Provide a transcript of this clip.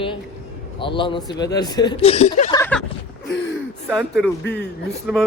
Allah nasip ederse. Central B Müslüman.